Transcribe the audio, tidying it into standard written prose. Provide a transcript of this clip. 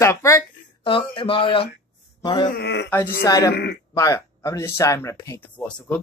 the frick? Oh, Mario, I decided, Mario, I'm gonna decide I'm gonna paint the floor. So go.